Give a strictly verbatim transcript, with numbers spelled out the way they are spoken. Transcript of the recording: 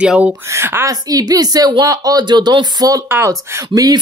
O. As e be say one audio don fall out, me.